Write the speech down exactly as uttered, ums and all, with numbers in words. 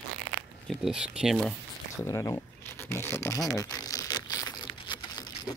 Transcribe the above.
Get this camera so that I don't mess up my hive.